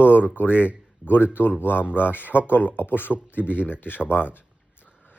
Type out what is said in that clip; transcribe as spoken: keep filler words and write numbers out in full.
করে গড়ে তুলব আমরা সকল অপশক্তিবিহীন একটি সমাজ।